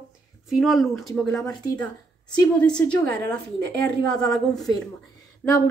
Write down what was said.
Fino all'ultimo che la partita si potesse giocare, alla fine è arrivata la conferma. Napoli.